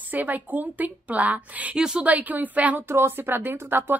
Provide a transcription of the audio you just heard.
Você vai contemplar isso daí que o inferno trouxe para dentro da tua